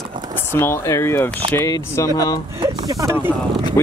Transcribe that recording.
Small area of shade somehow. Somehow.